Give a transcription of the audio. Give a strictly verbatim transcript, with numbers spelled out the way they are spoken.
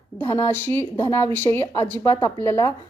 धनाशी धनाविषयी अजिबात आपल्याला.